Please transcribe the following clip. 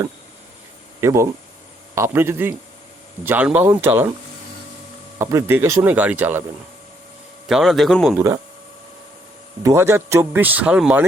এবং আপনি যদি যানবাহন চালান, আপনি দেখে শুনে গাড়ি চালাবেন। কেননা দেখুন বন্ধুরা, 2024 সাল মানে।